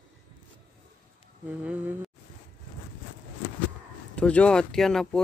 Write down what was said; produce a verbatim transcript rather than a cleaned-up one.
તો જો અત્યારના.